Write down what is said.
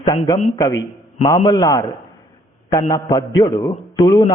ಸಂಗಮ್ ಕವಿ ಮಾಮಲ್ನಾರ್ ತನ್ನ ಪದ್ಯೊಡು.